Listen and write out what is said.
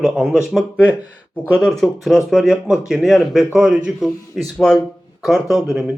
Anlaşmak ve bu kadar çok transfer yapmak yerine, yani Becao, Djiku, İsmail Kartal döneminde.